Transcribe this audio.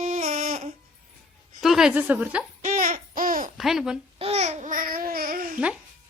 तुला खायचं सफरचंद? खाय ना पण. नाही.